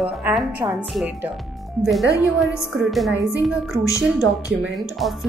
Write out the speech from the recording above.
And translator. Whether you are scrutinizing a crucial document or